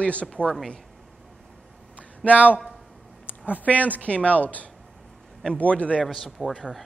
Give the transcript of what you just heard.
You support me? Now, her fans came out, and boy, did they ever support her.